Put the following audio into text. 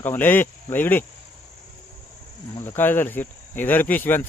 का म्हणलं, ए बाई इकडे. म्हणलं, काय झालं शेठ? हे धर पिशव्यान.